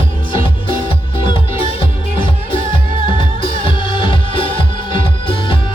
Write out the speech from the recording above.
(no speech)